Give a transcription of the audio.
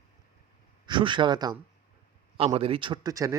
সুস্বাগতম আমাদের এই ছোট্ট চ্যানেল।